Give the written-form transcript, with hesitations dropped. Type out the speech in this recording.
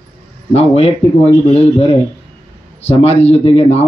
ನಾವು ವೈಯಕ್ತಿಕವಾಗಿ ಬೆಳೆಯೋದು ಬೇರೆ, ಸಮಾಜದ ಜೊತೆಗೆ ನಾವು.